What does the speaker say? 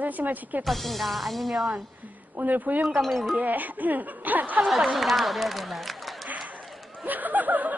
자존심을 지킬 것인가 아니면 오늘 볼륨감을 위해 참을 것인가. 버려야 되나.